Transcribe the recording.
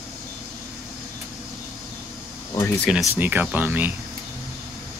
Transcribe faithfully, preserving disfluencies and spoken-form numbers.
Or he's gonna sneak up on me.